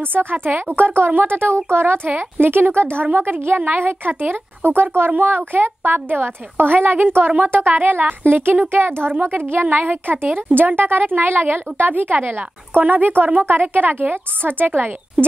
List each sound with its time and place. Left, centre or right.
0.0 s a woman's voice: right
2.0 s a woman's voice: right
8.2 s a woman's voice: right